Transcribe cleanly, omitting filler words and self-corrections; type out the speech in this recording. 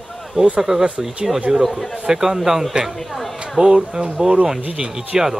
大阪ガス1の16、 Second down 10、 Ball on 自陣1ヤード。